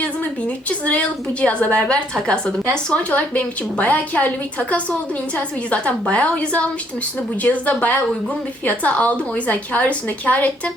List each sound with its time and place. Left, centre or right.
0.9 s a woman's voice: centre
5.7 s a woman's voice: centre